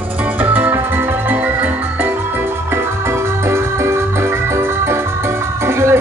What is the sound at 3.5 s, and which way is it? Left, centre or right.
Music, right.